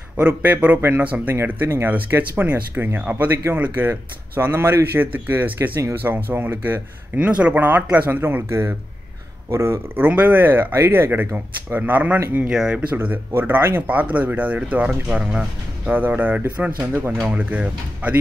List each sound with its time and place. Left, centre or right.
0.3 s speech: right
9.9 s speech: right
12.4 s speech: centre
12.9 s speech: right